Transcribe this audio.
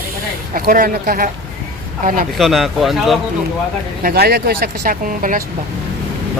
Ako ra nakahanap. Ikaw na kuan to. Nagaya ko sa kasakong balas ba.